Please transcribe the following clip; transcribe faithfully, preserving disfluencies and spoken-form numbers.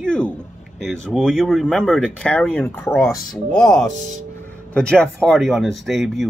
You is, will you remember the Karrion Kross loss to Jeff Hardy on his debut?